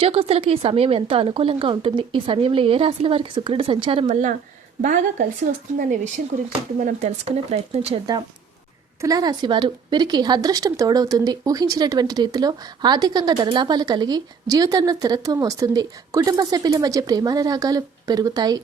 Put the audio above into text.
ఉద్యోగస్తులకు ఈ సమయం ఎంతో అనుకూలంగా ఉంటుంది. ఈ సమయంలో ఏ రాశుల వారికి శుక్రుడి సంచారం వల్ల బాగా కలిసి వస్తుందనే విషయం గురించి ఇప్పుడు మనం తెలుసుకునే ప్రయత్నం చేద్దాం. తులారాశి వారు, వీరికి అదృష్టం తోడవుతుంది. ఊహించినటువంటి రీతిలో ఆర్థికంగా ధనలాభాలు కలిగి జీవితంలో స్థిరత్వం వస్తుంది. కుటుంబ సభ్యుల మధ్య ప్రేమానురాగాలు పెరుగుతాయి.